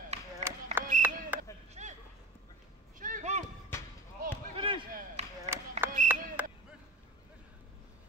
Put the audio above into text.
Finish.